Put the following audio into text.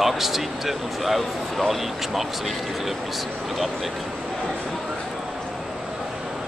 Tageszeiten und auch für alle Geschmacksrichtungen etwas abdecken.